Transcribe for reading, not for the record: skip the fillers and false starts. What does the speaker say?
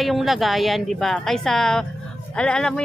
Yung lagayan, 'di ba? Kaysa alam mo.